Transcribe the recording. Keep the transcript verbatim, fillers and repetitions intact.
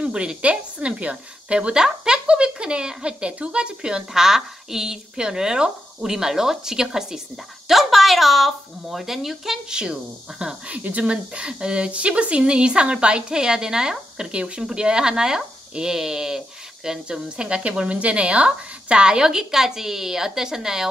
부릴 때 쓰는 표현. 배보다 배꼽이 크네 할 때 두 가지 표현 다 이 표현으로 우리말로 직역할 수 있습니다. Don't bite off more than you can chew. 요즘은 어, 씹을 수 있는 이상을 bite 해야 되나요? 그렇게 욕심 부려야 하나요? 예, 그건 좀 생각해 볼 문제네요. 자, 여기까지 어떠셨나요?